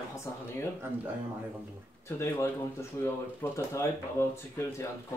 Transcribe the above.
Hassan Hanir. And I am Ali Ghandour. Today we are going to show you our prototype about security and